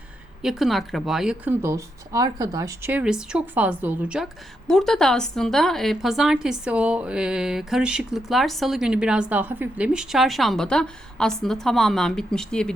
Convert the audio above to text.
Yakın akraba, yakın dost, arkadaş, çevresi çok fazla olacak. Burada da aslında pazartesi o karışıklıklar salı günü biraz daha hafiflemiş. Çarşamba da aslında tamamen bitmiş diyebiliriz.